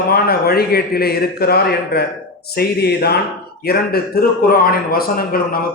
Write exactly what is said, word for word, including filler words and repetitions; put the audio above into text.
வழிகேட்டிலே இருக்கிறார் என்ற செய்தியை தான் இரண்டு திருக்குர்ஆனின் வசனங்களும் நமக்கு.